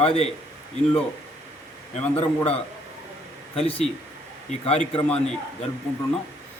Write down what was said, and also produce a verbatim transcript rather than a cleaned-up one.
అదే ఇన్లో మేమందరం కూడా కలిసి ఈ కార్యక్రమాన్ని జరుపుకుంటున్నాం.